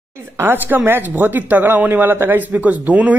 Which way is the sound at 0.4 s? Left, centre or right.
Right.